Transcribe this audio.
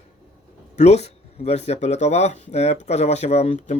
Plus, wersja peletowa. Pokażę właśnie Wam tym